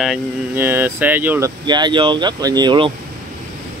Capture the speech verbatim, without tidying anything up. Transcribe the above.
Xe du lịch ra vô rất là nhiều luôn.